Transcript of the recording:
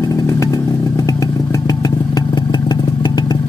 (no speech)